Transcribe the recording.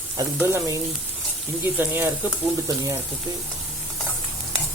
அதுக்கு பதில் நம்ம இஞ்சி தனியாக இருக்குது, பூண்டு தனியாக இருக்குது.